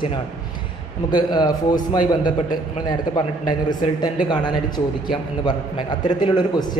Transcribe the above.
ആണ്. നമുക്ക് ഫോഴ്സുമായി ബന്ധപ്പെട്ട് നമ്മൾ നേരത്തെ പറഞ്ഞിട്ടുണ്ടായിരുന്നു, റിസൾട്ടന്റ് കാണാനായിട്ട് ചോദിക്കാം എന്ന് പറഞ്ഞിട്ടുണ്ടായിരുന്നു. അത്തരത്തിലുള്ളൊരു ക്വസ്റ്റ്യൻ.